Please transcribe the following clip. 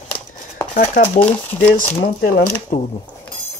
Acabou desmantelando tudo.